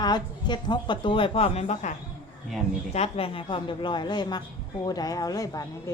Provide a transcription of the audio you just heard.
เอาเช็ดหกประตูไว้พร้อมแม่นบ่ค่ะ แม่นนี่ดิ จัดไว้ให้พร้อมเรียบร้อยเลยมักคู่ใดเอาเลยบาดนี้